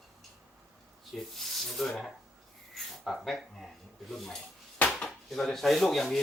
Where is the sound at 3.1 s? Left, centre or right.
Centre.